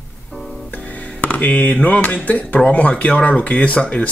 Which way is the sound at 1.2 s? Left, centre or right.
Left.